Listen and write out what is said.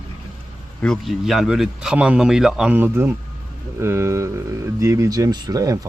Yok yani böyle tam anlamıyla anladığım diyebileceğim süre en fazla.